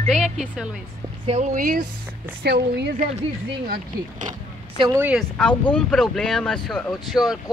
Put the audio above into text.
Vem aqui, seu Luiz. Seu Luiz é vizinho aqui. Seu Luiz, algum problema, o senhor